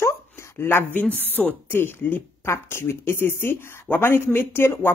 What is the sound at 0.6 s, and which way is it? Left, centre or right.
Speech, left.